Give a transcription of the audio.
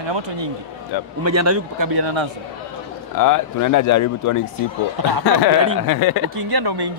Changamoto nyingi. Yep. Umejiandaa vipi kukabiliana nazo? Ah, tunaenda jaribu tuone kisipo. Ukiingia ndo umeingia.